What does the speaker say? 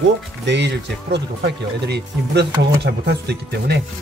내일 이제 풀어주도록 할게요. 애들이 이 물에서 적응을 잘 못할 수도 있기 때문에.